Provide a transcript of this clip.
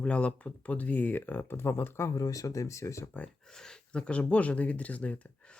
По два мотка, говорю, ось DMC, ось Пері. Вона каже: "Боже, не відрізнити".